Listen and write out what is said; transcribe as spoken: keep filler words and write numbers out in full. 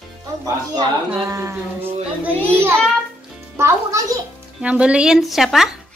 Pas banget itu. Bau lagi. Yang beliin siapa?